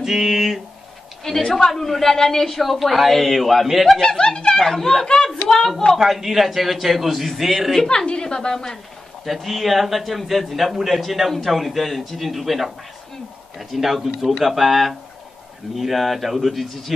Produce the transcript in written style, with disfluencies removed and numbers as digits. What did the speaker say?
Ende chokwadi unodada neshoko. Aiwa, mira tinyatso. Mukadzi wako. Kupandira chaiko chaiko zvizere. Ndipandire baba mwana. Tati anga time dziya dzindabuda tichienda kutauni dziya ndichiti ndiri kuenda kubasa. Tati ndakudzoka pa mira takudoti tichi.